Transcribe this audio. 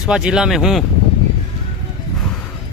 जिला में हूँ।